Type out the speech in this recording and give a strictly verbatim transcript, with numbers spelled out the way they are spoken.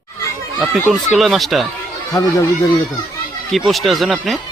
আপনি কোন স্কুলের মাস্টার? খাবেদার বিদ্যানিকেতন। কি পোস্টে আছেন আপনি?